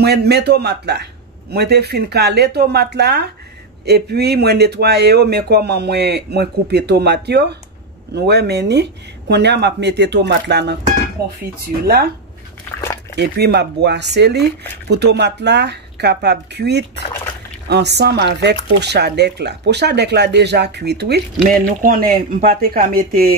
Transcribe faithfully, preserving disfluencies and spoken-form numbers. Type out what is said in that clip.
Mwen men tomat la. Mwen te fin kale tomat la. Epi mwen netwaye yo, men kòman mwen, mwen koupe tomat yo. Nou wè men ni. Kounye a m ap mete tomat la nan konfiti la. Epi m ap bwase li pou tomat la kapab kuit ansanm avèk po chadèk la. Po chadèk la deja kuit wi. Men nou konnen m pa te ka mete.